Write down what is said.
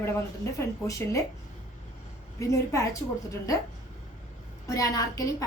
ഇവിടെ വന്നിട്ടുണ്ട് ഫ്രണ്ട് പോർഷനിൽ. പിന്നെ ഒരു പാച്ച് കൊടുത്തിട്ടുണ്ട്, ഒരു അനാർക്കലി.